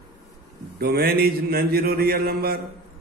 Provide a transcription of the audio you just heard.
Domain is non-zero real number.